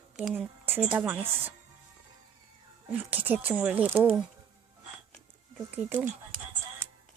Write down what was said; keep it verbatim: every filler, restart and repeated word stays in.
얘는 둘 다 망했어. 이렇게 대충 올리고 여기도.